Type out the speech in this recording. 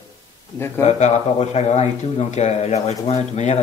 D'accord. Par rapport au chagrin et tout, donc elle a rejoint, de toute manière.